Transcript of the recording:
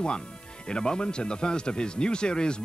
In a moment, in the first of his new series,